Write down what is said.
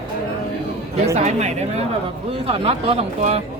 ดีไซน์ใหม่ได้ไหมแบบถอดน็อตตัวสองตัว